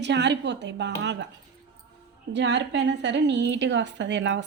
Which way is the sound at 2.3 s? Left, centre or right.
Right.